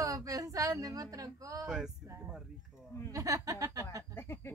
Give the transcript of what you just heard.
Pensando en otra cosa. Pues sí, qué más rico.